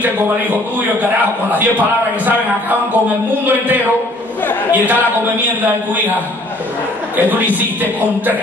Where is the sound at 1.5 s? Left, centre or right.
Right.